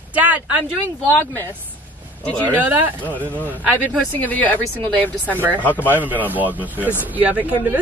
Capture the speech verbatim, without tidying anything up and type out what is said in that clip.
Dad, I'm doing Vlogmas. Did oh, you know that? No, I didn't know that. I've been posting a video every single day of December. How come I haven't been on Vlogmas yet? Because you haven't came to visit.